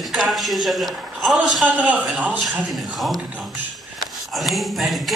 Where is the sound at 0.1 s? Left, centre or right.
Centre.